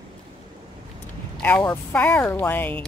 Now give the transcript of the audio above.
Our fire lane.